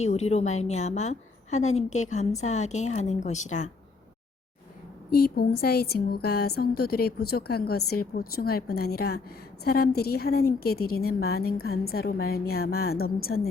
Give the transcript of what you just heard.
우리로 말미암아 하나님께 감사하게 하는 것이라. 이 봉사의 직무가 성도들의 부족한 것을 보충할 뿐 아니라 사람들이 하나님께 드리는 많은 감사로 말미암아.